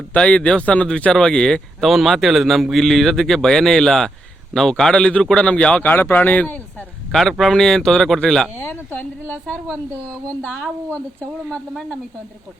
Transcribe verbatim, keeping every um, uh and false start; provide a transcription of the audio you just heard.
ತಾಯಿ, ದೇವಸ್ಥಾನದ ವಿಚಾರವಾಗಿ ತಾವೊಂದು ಮಾತು ಹೇಳಿದ್ರು, ನಮ್ಗೆ ಇಲ್ಲಿ ಇರೋದಕ್ಕೆ ಭಯನೇ ಇಲ್ಲ, ನಾವು ಕಾಡಲ್ಲಿದ್ರು ಕೂಡ ನಮ್ಗೆ ಯಾವ ಕಾಡ ಪ್ರಾಣಿ ಇಲ್ಲ ಸರ್. ಕಾಡು ಪ್ರಾಣಿ ಏನು ತೊಂದರೆ ಕೊಡ್ತಿಲ್ಲ. ಏನು ತೊಂದ್ರೆ ಇಲ್ಲ ಸರ್. ಒಂದು ಒಂದು ಹಾವು, ಒಂದು ಚೌಳು ಮೊದ್ಲು ಮಾಡಿ ನಮಗೆ ತೊಂದರೆ ಕೊಟ್ಟು.